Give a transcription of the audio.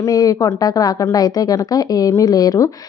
ఏమి కొంటాకు రాకుండా అయితే కనుక ఏమీ లేరు.